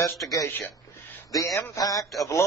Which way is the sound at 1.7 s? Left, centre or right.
Left.